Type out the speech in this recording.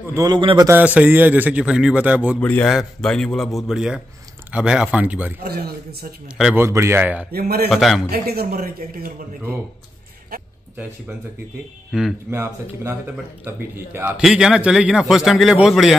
तो दो लोगों ने बताया सही है, जैसे कि फहीम ने बताया बहुत बढ़िया है, भाई ने बोला बहुत बढ़िया है। अब है अफान की बारी। लेकिन सच में अरे बहुत बढ़िया है यार, पता है मुझे। एक्टिंग कर मर रही, एक्टिंग कर मर रही। ब्रो चाय अच्छी बन सकती थी, मैं आपसे अच्छी बना सकता, बट तब भी ठीक है, आप ठीक है ना, चलेगी ना, फर्स्ट टाइम के लिए बहुत बढ़िया है।